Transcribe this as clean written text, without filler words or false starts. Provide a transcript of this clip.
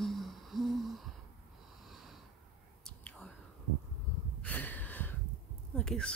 I guess.